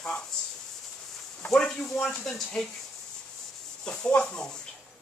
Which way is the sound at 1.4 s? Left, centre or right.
Centre.